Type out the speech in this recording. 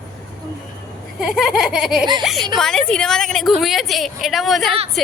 মানে সিনেমা দেখে ঘুমিয়েছে এটা বোঝাচ্ছে।